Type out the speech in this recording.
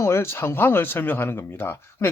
상황을 설명하는 겁니다.